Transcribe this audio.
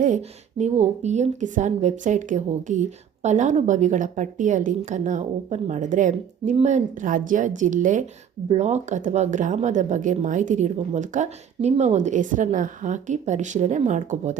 ನೀವು PM Kisan ವೆಬ್ಸೈಟ್ಗೆ ಹೋಗಿ ಫಲಾನುಭವಿಗಳ ಪಟ್ಟಿಯ ಲಿಂಕನ್ನು ಓಪನ್ ಮಾಡಿದ್ರೆ ನಿಮ್ಮ ರಾಜ್ಯ, ಜಿಲ್ಲೆ, ಬ್ಲಾಕ್ ಅಥವಾ ಗ್ರಾಮದ ಬಗ್ಗೆ ಮಾಹಿತಿ ನೀಡುವ ಮೂಲಕ ನಿಮ್ಮ ಒಂದು ಹೆಸರನ್ನು ಹಾಕಿ ಪರಿಶೀಲನೆ ಮಾಡ್ಕೋಬೋದು.